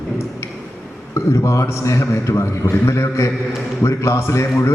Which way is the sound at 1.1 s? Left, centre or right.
Left.